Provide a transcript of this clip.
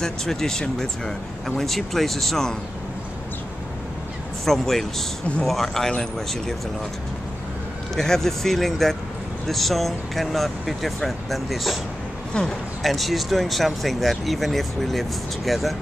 That tradition with her, and when she plays a song from Wales or our island where she lived a lot, you have the feeling that the song cannot be different than this. And she's doing something that even if we live together,